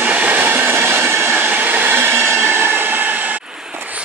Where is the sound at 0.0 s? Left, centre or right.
Right.